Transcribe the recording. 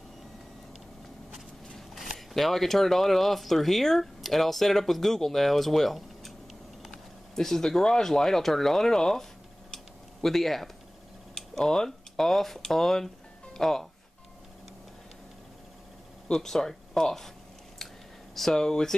Now I can turn it on and off through here, and I'll set it up with Google now as well. This is the garage light. I'll turn it on and off with the app. On, off, on, off. Whoops, sorry, off. So it's